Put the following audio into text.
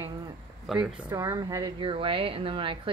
Big storm headed your way, and then when I clicked.